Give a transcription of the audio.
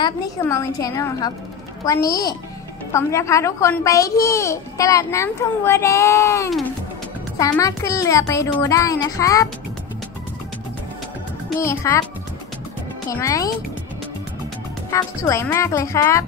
ครับนี่คือมาวิน Channel ครับ วันนี้ ผมจะพาทุกคนไปที่ตลาดน้ำทุ่งบัวแดง สามารถขึ้นเรือไปดูได้นะครับ นี่ครับ เห็นไหม ภาพสวยมากเลยครับ